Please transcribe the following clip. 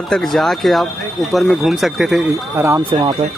तक जाके आप ऊपर में घूम सकते थे आराम से वहाँ पर।